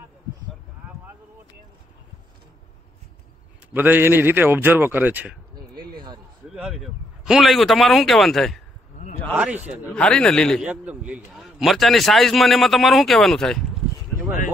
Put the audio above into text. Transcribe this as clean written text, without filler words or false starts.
બધા એની રીતે ઓબ્ઝર્વ કરે છે. શું લાગ્યું તમારું? શું કહેવાનું થાય? હારી ને લીલી? એકદમ લીલી. મરચાની સાઈઝમાં ને એમાં તમારું શું કહેવાનું થાય?